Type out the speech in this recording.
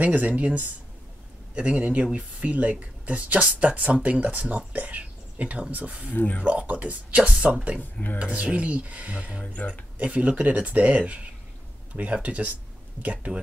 Think as Indians, I think in India we feel like there's just that something that's not there in terms of rock, or there's just something. But there's really nothing like that. If you look at it, it's there. We have to just get to it.